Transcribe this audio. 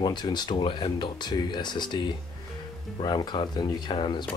Want to install an M.2 SSD RAM card, then you can as well.